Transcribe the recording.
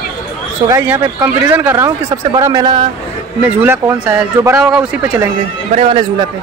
So guys यहाँ पे comparison कर रहा हूँ कि सबसे बड़ा मेला में झूला कौन सा है, जो बड़ा होगा उसी पे चलेंगे, बड़े वाले झूला पे।